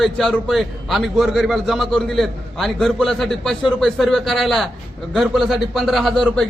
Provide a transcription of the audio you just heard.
4 रुपये आम्ही गोरगरिबाला जमा करून दिलेत आणि घरकुलासाठी 500 रुपये सर्वे करायला घरकुलासाठी 15,000 रुपये.